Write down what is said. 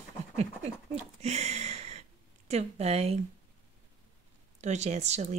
Muito bem. Dois S ali.